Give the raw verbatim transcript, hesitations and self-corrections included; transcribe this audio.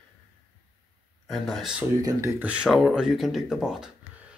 And nice. So you can take the shower or you can take the bath.